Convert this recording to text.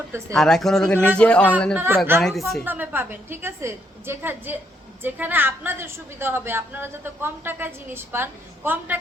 আর এখন হলো নিজে অনলাইনের প্রোডাক্ট বানাই দিচ্ছে। কম দামে পাবেন, ঠিক আছে? যেখানে আপনাদের সুবিধা হবে, আপনারা যাতে কম টাকায় জিনিস পান, কম টাকা।